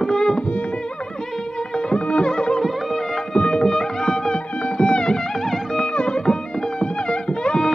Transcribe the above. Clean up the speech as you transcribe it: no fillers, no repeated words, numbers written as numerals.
(no speech)